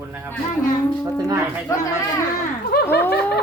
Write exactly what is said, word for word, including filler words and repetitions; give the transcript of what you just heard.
นะครับ รจนา ใครจะมา โอ้